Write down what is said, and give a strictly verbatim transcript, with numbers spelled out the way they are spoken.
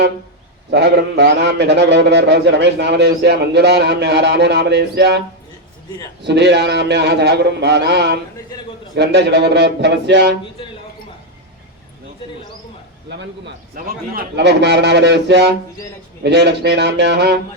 సహకుటుంబానాం మిథునగోత్రోద్భవస్య Ramesh నామధేయస్య Manjula నామ్యాః Ramu నామధేయస్య సుధీరా నామ్యాః సహకుటుంబానాం గ్రంథశిలగోత్రోద్భవస్య Lavakumar నామధేయస్య Vijayalakshmi నామ్యాః.